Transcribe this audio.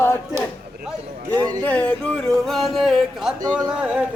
എന്റെ ഗുരുവനെ കാത്തോള.